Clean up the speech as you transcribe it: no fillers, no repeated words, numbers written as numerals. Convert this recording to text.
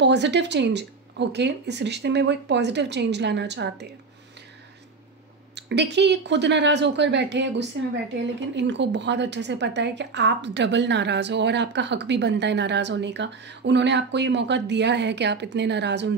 Positive change, okay, इस रिश्ते में वो एक पॉजिटिव चेंज लाना चाहते हैं। देखिए, ये खुद नाराज़ होकर बैठे हैं, गुस्से में बैठे हैं, लेकिन इनको बहुत अच्छे से पता है कि आप डबल नाराज़ हो और आपका हक भी बनता है नाराज़ होने का। उन्होंने आपको ये मौका दिया है कि आप इतने नाराज़।